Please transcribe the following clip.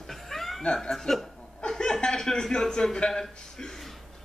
No, actually, Actually, it's not so bad.